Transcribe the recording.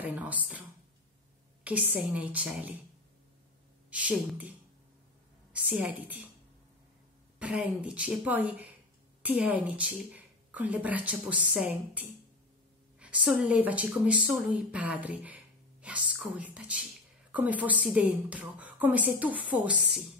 Nostro, che sei nei cieli, scendi, siediti, prendici e poi tienici con le braccia possenti, sollevaci come solo i padri e ascoltaci come fossi dentro, come se tu fossi.